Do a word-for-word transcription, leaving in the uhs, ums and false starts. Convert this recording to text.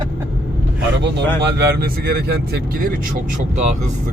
Araba normal vermesi gereken tepkileri çok çok daha hızlı.